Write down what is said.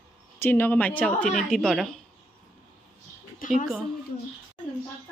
Chini nogo mai chao tini diboro. Iko.